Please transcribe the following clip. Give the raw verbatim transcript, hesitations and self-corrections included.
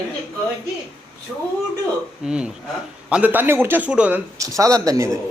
சூடு. ம், அந்த தண்ணி குடிச்சா சூடு வரும். சாதாரண தண்ணி இது.